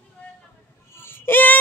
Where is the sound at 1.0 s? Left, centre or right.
Left.